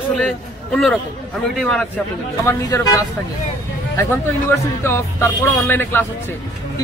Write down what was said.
আসলে অন্যরকম। আমি ওইটাই বানাচ্ছি আপনাদের। আমার নিজেরও ক্লাস থাকে, এখন তো ইউনিভার্সিটিতে অফ, তারপরেও অনলাইনে ক্লাস হচ্ছে।